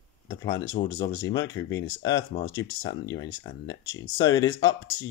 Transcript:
The planets' orders, obviously: Mercury, Venus, Earth, Mars, Jupiter, Saturn, Uranus, and Neptune. So it is up to